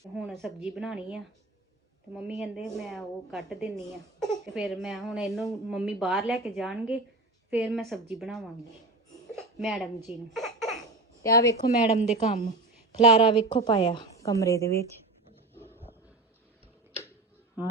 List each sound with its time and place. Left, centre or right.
0.2 s speech: centre
9.3 s a sound: centre
10.1 s baby laughter: centre
11.2 s a woman's voice: centre
11.9 s a woman's voice: left